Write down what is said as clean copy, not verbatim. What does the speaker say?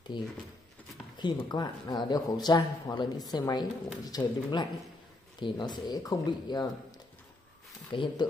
Thì khi mà các bạn đeo khẩu trang hoặc là đi xe máy trời đông lạnh thì nó sẽ không bị cái hiện tượng.